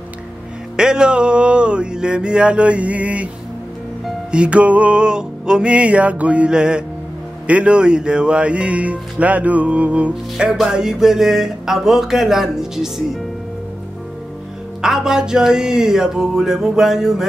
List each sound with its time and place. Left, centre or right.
0.7 s speech: centre
4.3 s speech: centre
14.8 s speech: centre